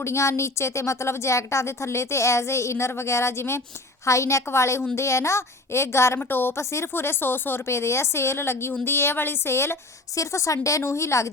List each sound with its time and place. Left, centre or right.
0.0 s a woman's voice: left